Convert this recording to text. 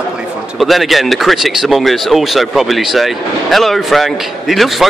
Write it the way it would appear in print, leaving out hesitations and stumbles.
But then again, the critics among us also probably say, hello, Frank. He looks